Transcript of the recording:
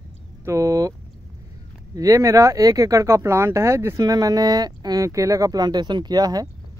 तो ये मेरा 1 एकड़ का प्लांट है जिसमें मैंने केले का प्लांटेशन किया है।